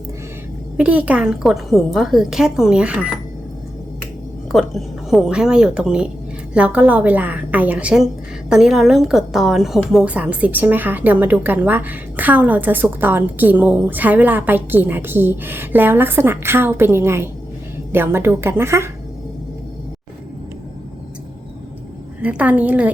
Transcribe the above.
วิธีการกดหุงก็คือแค่ตรงนี้ค่ะ กดหุงให้มาอยู่ตรงนี้ แล้วก็รอเวลาอย่างเช่น ตอนนี้เราเริ่มกดตอน 6:30 ใช่ไหมคะ เดี๋ยวมาดูกันว่าข้าวเราจะสุกตอนกี่โมง ใช้เวลาไปกี่นาที แล้วลักษณะข้าวเป็นยังไง เดี๋ยวมาดูกันนะคะ และตอนนี้เหลือ